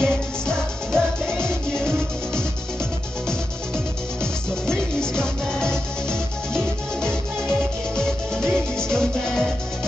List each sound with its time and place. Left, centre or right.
0.0 s music: centre
3.3 s music: centre